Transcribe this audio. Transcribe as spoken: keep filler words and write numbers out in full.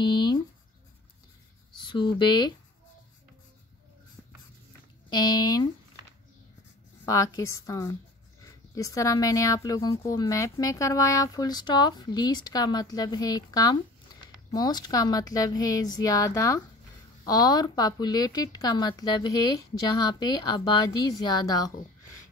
सूबे इन पाकिस्तान। जिस तरह मैंने आप लोगों को मैप में करवाया, full stop. Least का मतलब है कम, मोस्ट का मतलब है ज़्यादा और पॉपुलेटेड का मतलब है जहाँ पे आबादी ज़्यादा हो।